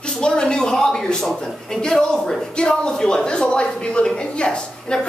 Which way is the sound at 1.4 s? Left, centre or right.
Centre.